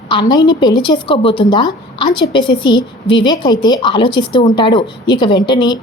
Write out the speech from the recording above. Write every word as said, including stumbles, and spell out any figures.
అన్నయ్యని పెళ్లి చేసుకోబోతుందా అని చెప్పేసేసి వివేక్ అయితే ఆలోచిస్తూ ఉంటాడు. ఇక వెంటనే.